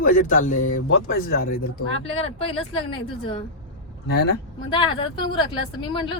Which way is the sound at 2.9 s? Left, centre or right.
Centre.